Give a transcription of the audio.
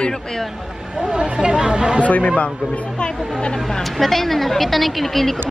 Europe ayun. Gusto ko yung may mango, miss. Batayin mo na. Kita na yung kilikili ko.